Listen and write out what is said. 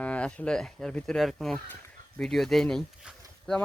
আসলে এর ভিতরে আর কোনো ভিডিও দেই নেই। তো।